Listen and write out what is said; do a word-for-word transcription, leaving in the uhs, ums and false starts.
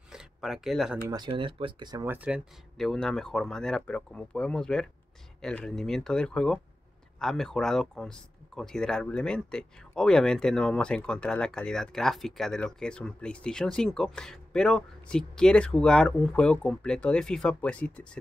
para que las animaciones pues que se muestren de una mejor manera. Pero como podemos ver, el rendimiento del juego ha mejorado considerablemente. Obviamente no vamos a encontrar la calidad gráfica de lo que es un PlayStation cinco, pero si quieres jugar un juego completo de FIFA, pues sí se